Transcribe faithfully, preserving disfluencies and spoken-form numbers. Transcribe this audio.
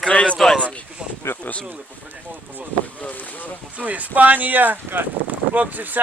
Ту Іспанія. Хлопці, вся.